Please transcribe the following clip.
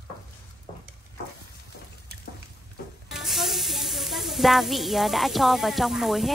Gia vị đã cho vào trong nồi hết.